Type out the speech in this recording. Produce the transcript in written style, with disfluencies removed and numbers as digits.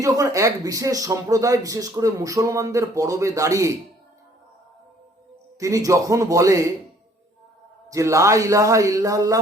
যখন এক বিশেষ সম্প্রদায়, বিশেষ করে মুসলমানদের পরবে দাঁড়িয়ে তিনি যখন বলে যে লা ইলাহা ইল্লাল্লাহ।